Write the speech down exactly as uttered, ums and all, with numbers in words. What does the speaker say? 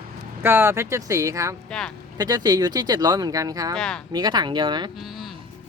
ก็เพชรเจ็ดสีครับ จ้ะ เพชรเจ็ดสีอยู่ที่เจ็ดร้อยเหมือนกันครับ จ้ะ มีกระถางเดียวนะ อืม